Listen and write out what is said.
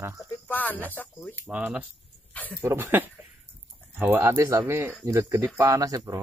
Tapi panas aku. Panas. Hawa atis tapi nyudut gede panas ya, bro.